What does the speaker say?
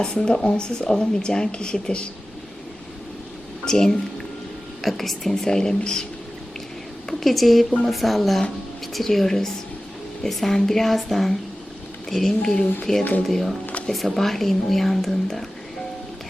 Aslında onsuz olamayacağın kişidir. Jane Augustine söylemiş. Bu geceyi bu masalla bitiriyoruz ve sen birazdan derin bir uykuya dalıyor ve sabahleyin uyandığında.